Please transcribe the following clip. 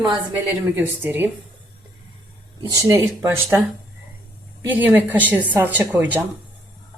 Malzemelerimi göstereyim. İçine ilk başta bir yemek kaşığı salça koyacağım.